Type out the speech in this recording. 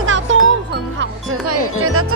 道都很好吃，所以觉得这。